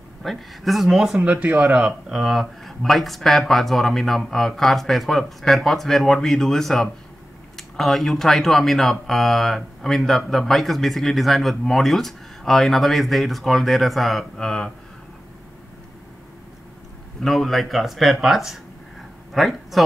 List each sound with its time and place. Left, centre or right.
0.2 s speech: centre
1.2 s speech: right
1.9 s speech: centre
17.2 s speech: centre